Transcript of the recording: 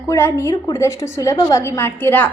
ಕೂಡ ನೀರು ಕುಡಿದಷ್ಟು ಸುಲಭವಾಗಿ ಮಾಡ್ತೀರಾ.